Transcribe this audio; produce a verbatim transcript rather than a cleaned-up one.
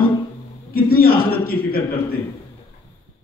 कितनी आखिरत की फिक्र करते हैं।